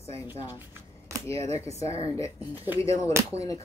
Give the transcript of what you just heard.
Same time. Yeah, they're concerned. That could be dealing with a Queen of